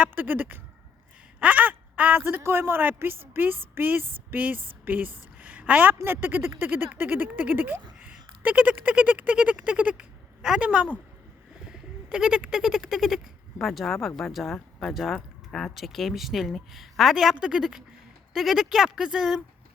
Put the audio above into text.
Yap tıgıdık. Aa, ağzını koyma oraya. Pis pis pis pis pis. Ha yap ne tıgıdık tıgıdık tıgıdık tıgıdık. Tıgıdık tıgıdık tıgıdık tıgıdık. Hadi mamu. Tıgıdık tıgıdık tıgıdık. Bacağa bak bacağa bacağa. Ha, çekeymiş elini. Hadi yap tıgıdık. Tıgıdık yap kızım.